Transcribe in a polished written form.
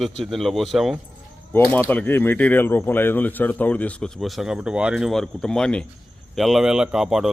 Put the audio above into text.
వచ్చి దీనిలో పోసాము. గోమాతలకి మెటీరియల్ రూపంలో 500 ఇచ్చాడు, తౌడు తీసుకొచ్చి పోసాం. కాబట్టి వారిని వారి కుటుంబాన్ని ఎల్లవేళ కాపాడాలి.